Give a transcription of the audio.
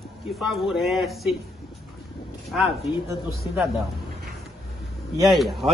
Que favorece a vida do cidadão. E aí,